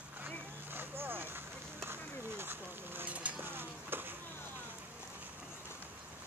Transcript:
It is.